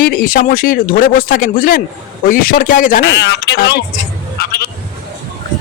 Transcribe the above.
ঈশা মসির ধরে বসে থাকেন, বুঝলেন? ওই ঈশ্বরকে আগে জানেন? হ্যাঁ, আপনি ধরুন, আপনি।